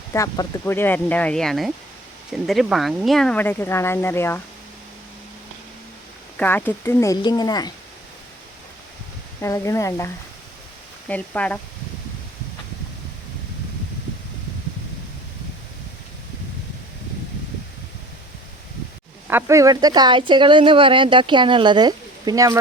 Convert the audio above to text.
ഇത് അപ്പുറത്ത് കൂടി വരേണ്ട വഴിയാണ്. പക്ഷെ എന്തൊരു ഭംഗിയാണ് ഇവിടെയൊക്കെ കാണാനെന്നറിയോ. കാറ്റത്ത് നെല്ലിങ്ങനെ ഇളകണ കണ്ട നെൽപ്പാടം. അപ്പോൾ ഇവിടുത്തെ കാഴ്ചകൾ എന്ന് പറയാൻ ഇതൊക്കെയാണുള്ളത്. പിന്നെ നമ്മൾ.